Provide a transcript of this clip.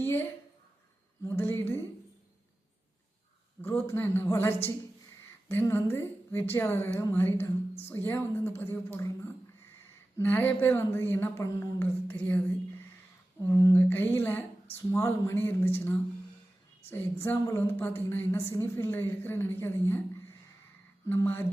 முதலீடு, க்ரோத்னா என்ன, வளர்ச்சி, தென் வந்து வெற்றியாளராக மாறிட்டாங்க. ஸோ ஏன் வந்து இந்த பதிவை போடுறேன்னா, நிறைய பேர் வந்து என்ன பண்ணணுன்றது தெரியாது. உங்கள் கையில் ஸ்மால் மணி இருந்துச்சுன்னா, ஸோ எக்ஸாம்பிள் வந்து பார்த்தீங்கன்னா, என்ன சினி ஃபீல்டில் இருக்கிறேன்னு நினைக்காதீங்க. நம்ம.